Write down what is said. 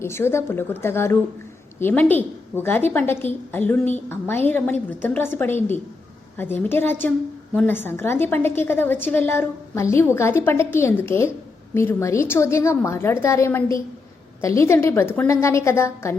యశోద పులకుర్త గారు. ఏమండి, ఉగాది పండక్కి అల్లుణ్ణి అమ్మాయిని రమ్మని వృత్తం రాసి పడేయండి. అదేమిటి రాజ్యం, మొన్న సంక్రాంతి పండక్కే కదా వచ్చి వెళ్లారు, మళ్ళీ ఉగాది పండక్కి ఎందుకే? మీరు మరీ చోద్యంగా మాట్లాడుతారేమండి? తల్లిదండ్రి బ్రతుకుండంగానే కదా కన్న.